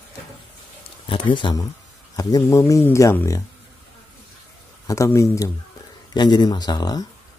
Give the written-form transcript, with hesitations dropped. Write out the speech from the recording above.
Artinya sama, artinya meminjam ya, atau minjam. Yang jadi masalah